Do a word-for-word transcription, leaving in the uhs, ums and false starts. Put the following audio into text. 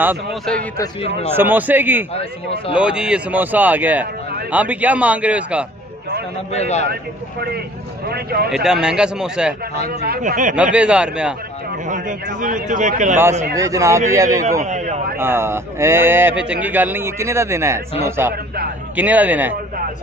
समोसे की तस्वीर बनाओ। समोसे की? समोसा। लो जी, ये समोसा आ गया है। हाँ भी, क्या मांग रहे हो इसका? इसका नब्बे हजार। एडा महंगा समोसा है? हाँ जी। नब्बे हजार रुपया। बस वे जनाब जी, है वेखो। हाँ, ए फिर चंगी गल नहीं है। किन्ने दा देना है समोसा? किन्ने दा देना है?